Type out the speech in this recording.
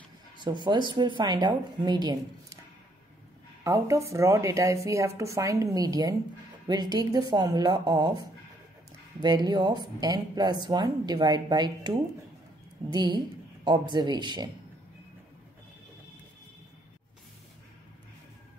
So first we'll find out median. Out of raw data, if we have to find median, we'll take the formula of value of n plus 1 divided by 2, the observation.